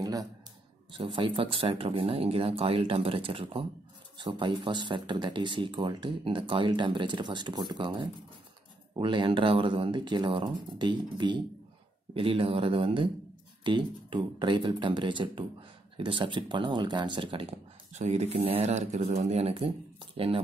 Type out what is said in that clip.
சரிங்களா? So bypass factor அப்படின்னா இங்கே தான் காயில் டெம்பரேச்சர் இருக்கும். So bypass factor that is equal to இந்த காயில் டெம்பரேச்சரை ஃபஸ்ட்டு போட்டுக்கோங்க. உள்ளே என்ட்ரு ஆகிறது வந்து கீழே வரும் டிபி, வெளியில் வர்றது வந்து T2, dry bulb temperature 2. இதை சப்ஸ்டிட் பண்ணால் உங்களுக்கு ஆன்சர் கிடைக்கும். ஸோ இதுக்கு நேராக இருக்கிறது வந்து எனக்கு என்ன?